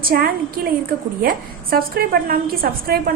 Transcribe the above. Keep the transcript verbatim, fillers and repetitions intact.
Channel கீழே இருக்கக்கூடிய subscribe button அமைக்கி சப்ஸ்கிரைப்.